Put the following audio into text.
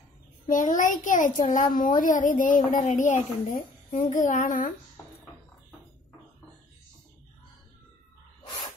വെള്ളരിക്ക വെച്ചുള്ള മോര് കറി ദേ ഇവിടെ റെഡി ആയിട്ടുണ്ട്. നിങ്ങൾക്ക് കാണാം.